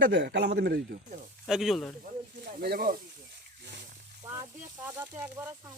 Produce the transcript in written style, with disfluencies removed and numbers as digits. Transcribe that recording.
কাল আমাদের মেরে দিত। কিছু বলতে পারে। পা দিয়ে কাদাতে একবারে।